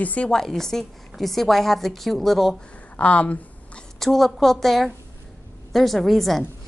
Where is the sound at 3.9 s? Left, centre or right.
Centre.